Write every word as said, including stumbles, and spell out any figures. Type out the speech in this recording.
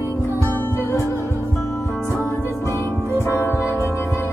Come through. So just make the moonlight in your hair.